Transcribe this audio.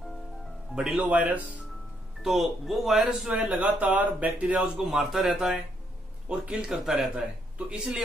बडिलो virus. तो वो virus जो है लगातार बैक्टीरिया को मारता रहता है और किल करता रहता है, तो इसलिए।